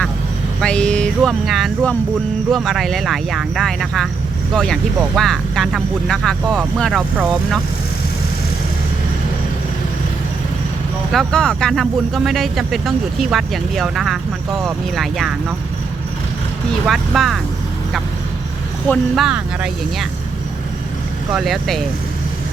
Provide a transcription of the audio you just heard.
ไปร่วมงานร่วมบุญร่วมอะไรหลาย ๆ อย่างได้นะคะ ก็อย่างที่บอกว่าการทำบุญนะคะ ก็เมื่อเราพร้อมเนาะ แล้วก็การทำบุญก็ไม่ได้จำเป็นต้องอยู่ที่วัดอย่างเดียวนะคะ มันก็มีหลายอย่างเนาะ ที่วัดบ้างกับ คนบ้างอะไรอย่างเงี้ย ก็แล้วแต่